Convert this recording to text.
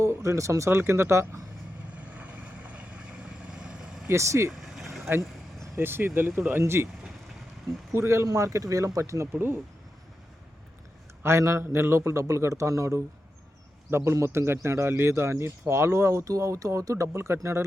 2 సంవత్సరాల కిందట ఎస్సీ దళితుడు అంజీ కూరగాయల మార్కెట్ వేలం పట్టినప్పుడు ఆయన నెల లోపల డబ్బులు కడతా అన్నాడు. డబ్బులు మొత్తం కట్టినాడా లేదా అని ఫాలో అవుతూ అవుతూ అవుతూ డబ్బులు కట్టినాడా.